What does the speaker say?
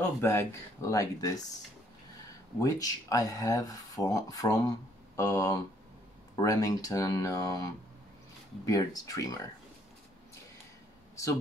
A bag like this, which I have from Remington beard trimmer. So